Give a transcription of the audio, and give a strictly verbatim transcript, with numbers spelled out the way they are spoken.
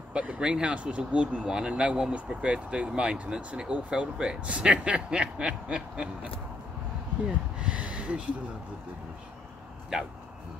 But the greenhouse was a wooden one and no one was prepared to do the maintenance, and it all fell to bits. Yeah. Do they still have the diggers? No.